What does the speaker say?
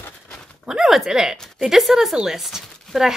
Wonder what's in it. They did send us a list, but I